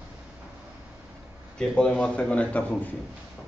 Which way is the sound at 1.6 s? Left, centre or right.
Centre.